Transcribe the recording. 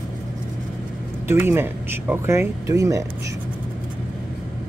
Three match. Okay, three match.